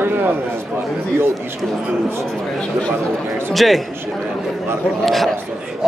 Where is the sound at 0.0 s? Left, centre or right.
Right.